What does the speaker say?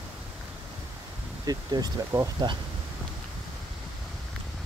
Tyttöystävä kohta.